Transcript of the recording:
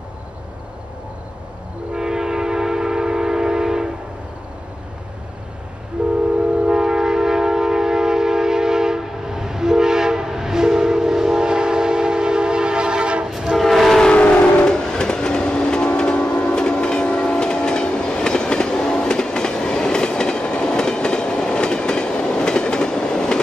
(no speech)